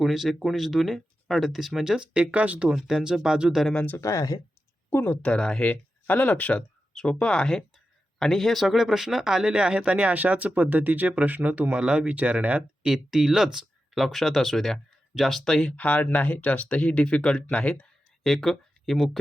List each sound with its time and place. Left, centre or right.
0.0 s speech: centre
4.0 s speech: left
4.9 s speech: left
5.2 s speech: centre
5.6 s speech: left
6.6 s speech: centre; by 12.9 s right
12.9 s speech: centre
15.7 s speech: left
18.2 s speech: centre